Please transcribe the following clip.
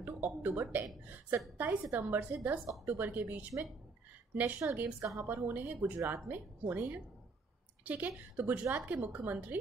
To October 10। 27 सितंबर से 10 अक्टूबर के बीच में नेशनल गेम्स कहाँ पर होने हैं? गुजरात में होने हैं। ठीक है, तो गुजरात के मुख्यमंत्री।